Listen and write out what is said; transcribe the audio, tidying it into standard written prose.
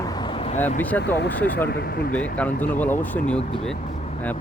Visa তো অবশ্যই সরকার খুলবে, কারণ জনবল অবশ্যই নিয়োগ দিবে।